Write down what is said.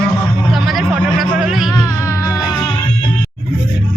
তো আমাদের ফটোগ্রাফার হলো ইনি।